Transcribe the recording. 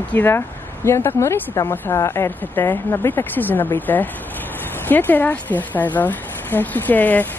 Κίδα, για να τα γνωρίσετε άμα θα έρθετε, να μπείτε, αξίζει να μπείτε. Και είναι τεράστια αυτά εδώ. Έχει και